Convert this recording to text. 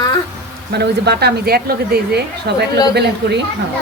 মানে ওই যে বাটা আমি যে এক লগে দিই, যে সব এক লগে ব্লেন্ড করি। হ্যাঁ।